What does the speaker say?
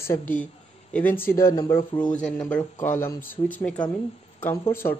XFD, even see the number of rows and number of columns which may come for short